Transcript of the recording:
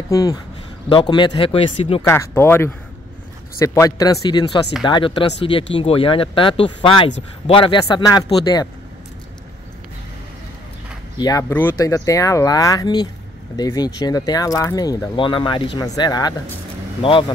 Com documento reconhecido no cartório. Você pode transferir na sua cidade ou transferir aqui em Goiânia, tanto faz. Bora ver essa nave por dentro. E a bruta ainda tem alarme. A D20 ainda tem alarme ainda. Lona marítima zerada. Nova.